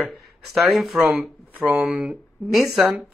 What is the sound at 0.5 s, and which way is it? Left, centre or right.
Speech, centre.